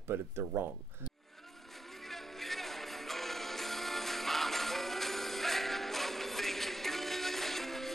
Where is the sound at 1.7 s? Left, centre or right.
Centre.